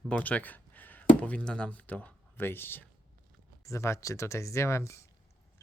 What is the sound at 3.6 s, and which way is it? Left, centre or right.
Speech, left.